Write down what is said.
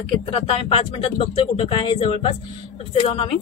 तर आता आम्ही 5 मिनिटात बघतोय कुठं काय आहे जवळपास, तर तिथे जाऊन आम्ही.